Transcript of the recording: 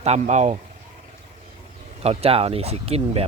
ตำเอา ข้าวเจ้านี่สิกินแบบ